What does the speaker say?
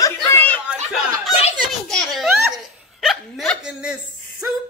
Making this soup.